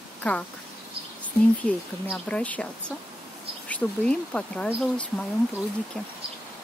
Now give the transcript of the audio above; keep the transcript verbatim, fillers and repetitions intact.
Как с нимфейками обращаться, чтобы им понравилось в моем прудике.